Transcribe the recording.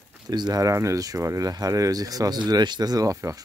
Düzdür, hərənin öz işi var. Elə hərə öz ixtisası üzrə işləsə lap yaxşı.